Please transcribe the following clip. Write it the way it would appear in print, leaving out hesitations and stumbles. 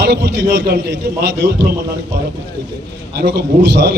పాలకుర్తి నియోజకవర్గానికి అయితే మా దేవపురం మండలానికి పాలకుర్తికి అయితే ఆయన ఒక 3 సార్లు.